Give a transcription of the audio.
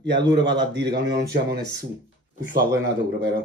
E allora vado a dire che noi non siamo nessuno. Questo allenatore però.